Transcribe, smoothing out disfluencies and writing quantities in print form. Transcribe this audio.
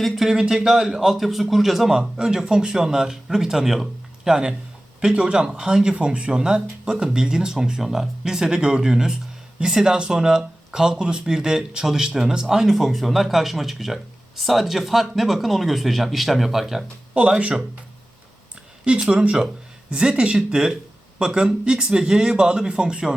Türev integral altyapısı kuracağız ama önce fonksiyonları bir tanıyalım. Yani peki hocam hangi fonksiyonlar? Bakın bildiğiniz fonksiyonlar. Lisede gördüğünüz, liseden sonra Kalkulus 1'de çalıştığınız aynı fonksiyonlar karşıma çıkacak. Sadece fark ne, bakın onu göstereceğim işlem yaparken. Olay şu. İlk sorum şu. Z eşittir. Bakın x ve y'ye bağlı bir fonksiyon.